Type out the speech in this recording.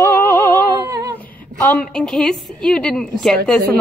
In case you didn't get this in